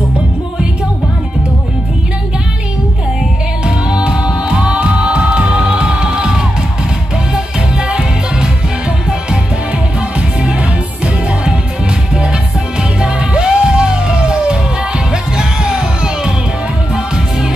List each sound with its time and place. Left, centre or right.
3.6 s music: centre
12.1 s music: centre